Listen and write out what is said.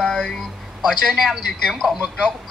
Ở trên em thì kiếm cỏ mực nó cũng.